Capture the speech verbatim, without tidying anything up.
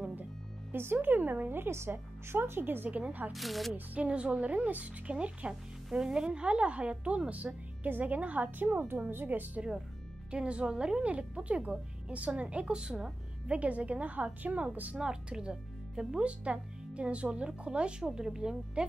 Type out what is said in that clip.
Bizim gibi memeliler ise şu anki gezegenin hakimleriyiz. Dinozorların nesli tükenirken memelilerin hala hayatta olması gezegene hakim olduğumuzu gösteriyor. Dinozorlara yönelik bu duygu insanın egosunu ve gezegene hakim algısını arttırdı ve bu yüzden dinozorları kolayca öldürebilen dev